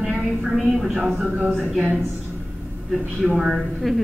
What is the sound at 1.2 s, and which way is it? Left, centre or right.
Speech, right.